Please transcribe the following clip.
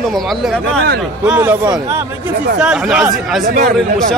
يا معلم؟ لباني. كله لباني. ما تجيبش السالف. إحنا عايزين نوري.